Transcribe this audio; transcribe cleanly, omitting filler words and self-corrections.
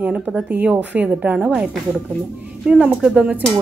ഞാനിപ്പോൾ ഇത് തീ ഓഫ് ചെയ്തിട്ടാണ് വഴറ്റി കൊടുക്കുന്നത്. ഇനി നമുക്കിതൊന്ന്